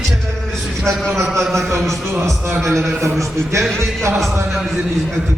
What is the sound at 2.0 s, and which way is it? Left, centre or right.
Speech, right.